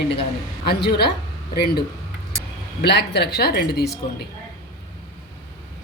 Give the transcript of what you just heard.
కానీ, అంజూరా 2, బ్లాక్ ద్రాక్ష 2 తీసుకోండి.